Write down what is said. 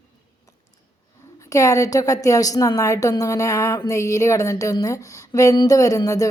ക്യാരറ്റൊക്കെ അത്യാവശ്യം നന്നായിട്ടൊന്നിങ്ങനെ ആ നെയ്യിൽ കിടന്നിട്ട് ഒന്ന് വെന്ത് വരുന്നത്.